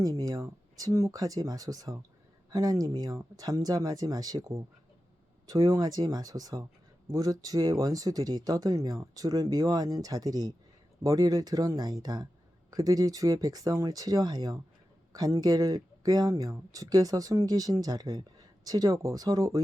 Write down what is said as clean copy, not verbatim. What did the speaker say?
하나님이여, 침묵하지 마소서. 하나님이여, 잠잠하지 마시고 조용하지 마소서. 무릇 주의 원수들이 떠들며 주를 미워하는 자들이 머리를 들었나이다. 그들이 주의 백성을 치려하여 간계를 꾀하며 주께서 숨기신 자를 치려고 서로.